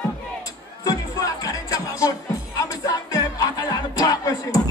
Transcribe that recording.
So the fuck and they chop a gun. I'm a song them hotter than the park machine.